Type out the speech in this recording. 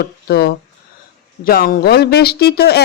করত। জঙ্গল বেষ্টিত।